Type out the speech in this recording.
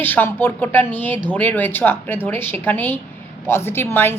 সম্পর্কটা নিয়ে ধরে রয়েছো, আঁকড়ে ধরে, সেখানেই পজিটিভ মাইন্ড।